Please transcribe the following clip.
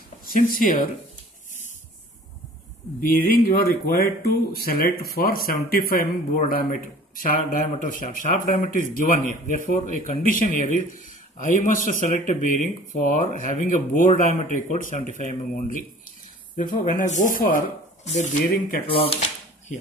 Since here bearing you are required to select for 75 mm bore diameter, shaft diameter of shaft. Shaft diameter is given here. Therefore, a condition here is I must select a bearing for having a bore diameter equal to 75 mm only. Therefore, when I go for the bearing catalog here,